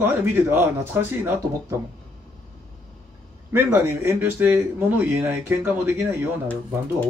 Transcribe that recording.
ああいうの見てて、ああ懐かしいなと思ったもん。メンバーに遠慮して物を言えない、喧嘩もできないようなバンドは。